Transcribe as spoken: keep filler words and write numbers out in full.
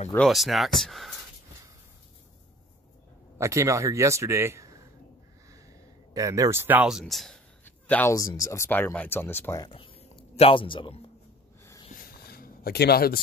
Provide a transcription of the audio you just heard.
Gorilla Snacks. I came out here yesterday and there was thousands, thousands of spider mites on this plant. Thousands of them. I came out here this